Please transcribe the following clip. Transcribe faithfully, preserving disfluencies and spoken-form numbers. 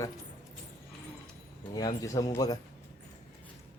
हे आमचे समूह बघा.